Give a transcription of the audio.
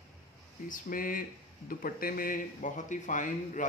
इसमें दुपट्टे में बहुत ही फाइन।